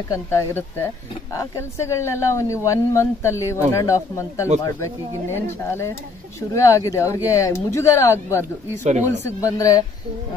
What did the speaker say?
ಅಂತ ಇರುತ್ತೆ. ಆ ಕೆಲಸಗಳನ್ನೆಲ್ಲ ನೀವು 1 ಮಂತ್ ಅಲ್ಲಿ, 1.5 ಮಂತ್ ಅಲ್ಲಿ ಮಾಡ್ಬೇಕು. ಈಗ ಇನ್ನೇನ್ ಶಾಲೆ ಶುರುವೇ ಆಗಿದೆ, ಅವ್ರಿಗೆ ಮುಜುಗರ ಆಗ್ಬಾರ್ದು. ಈ ಸ್ಕೂಲ್ಸ್ ಬಂದ್ರೆ.